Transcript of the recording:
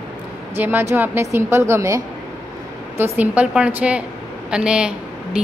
જેમાં જો આપને સિમ્પલ ગમે તો સિમ્પલ પણ છે અને.